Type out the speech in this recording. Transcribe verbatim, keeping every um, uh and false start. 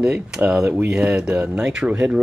Uh, that we had uh, Nitro Head.